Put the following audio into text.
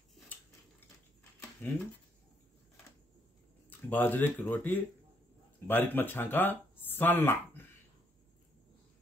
बाजरे की रोटी बारीक में छांका सालना।